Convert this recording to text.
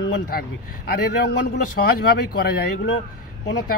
রঙ্গন থাকবে। আর এই রঙ্গনগুলো সহজভাবেই করা যায়, এগুলো কোনো।